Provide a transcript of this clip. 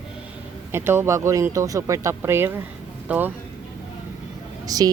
Ito, bago rin to, super top rare. Ito. Si